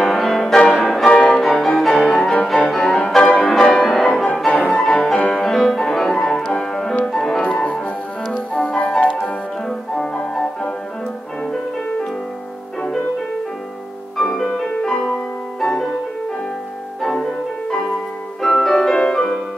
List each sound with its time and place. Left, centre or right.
0.0 s music: centre
1.0 s violin: centre
1.3 s music: centre
7.4 s music: left
14.1 s music: centre
17.0 s music: centre